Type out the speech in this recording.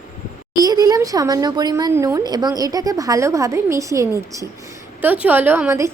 দিয়ে দিলাম সামান্য পরিমাণ নুন এবং এটাকে ভালোভাবে মিশিয়ে নিচ্ছি। তো চলো আমাদের।